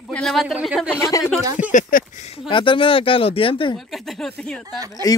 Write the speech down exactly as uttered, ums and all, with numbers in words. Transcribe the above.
Ya le va a terminar de lote, mira. Va a terminar de caer los dientes. Igual que este lotillo está.